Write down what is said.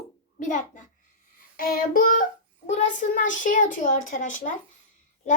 Bir dakika. Bu burasından şey atıyor arkadaşlar.